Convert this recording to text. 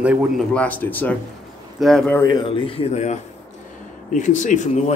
They wouldn't have lasted. So they're very early. Here they are. You can see from the way